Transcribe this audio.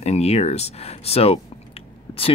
in years. So, to